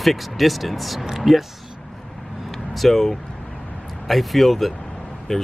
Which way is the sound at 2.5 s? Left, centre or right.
Centre.